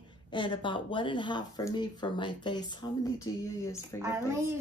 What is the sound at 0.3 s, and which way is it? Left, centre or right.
Speech, centre.